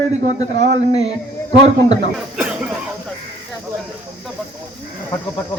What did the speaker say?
వేదిక వద్దకు రావాలని కోరుకుంటున్నాం.